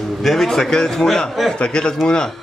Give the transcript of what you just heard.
דויד, תסתכל על התמונה, תסתכל על התמונה.